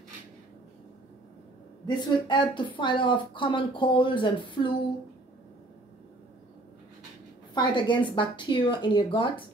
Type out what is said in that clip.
This will help to fight off common colds and flu, fight against bacteria in your gut.